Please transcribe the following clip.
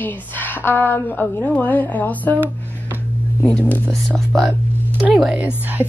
Oh, you know what? I also need to move this stuff, but anyways, I